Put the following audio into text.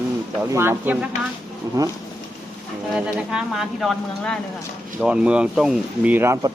สาลี่ หวาน น้ำผึ้ง เจี๊ยบนะคะ อือฮะ เชิญเลยนะคะ มาที่ดอนเมืองได้เลยค่ะ ดอนเมืองต้องมีร้านป้า